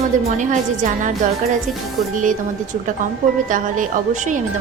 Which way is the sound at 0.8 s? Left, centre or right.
Right.